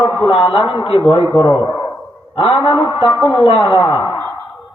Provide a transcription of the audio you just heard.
রব্বুল আলামিনকে ভয় করো। আমানু তাকুল্লাহ।